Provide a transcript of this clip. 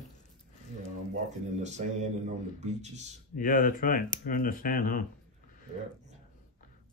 You know, I'm walking in the sand and on the beaches. Yeah, that's right. You're in the sand, huh? Yeah.